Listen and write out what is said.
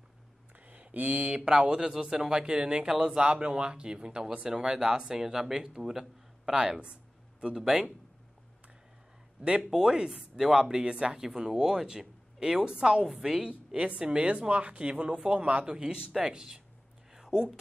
E para outras você não vai querer nem que elas abram o arquivo, então você não vai dar a senha de abertura para elas. Tudo bem? Depois de eu abrir esse arquivo no Word, eu salvei esse mesmo arquivo no formato RichText. O